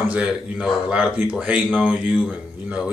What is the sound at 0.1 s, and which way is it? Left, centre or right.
Speech, centre.